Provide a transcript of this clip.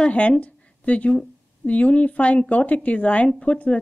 Hand, the unifying Gothic design put the